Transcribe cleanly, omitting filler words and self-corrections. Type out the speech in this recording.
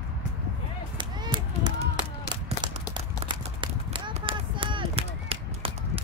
Bra passar!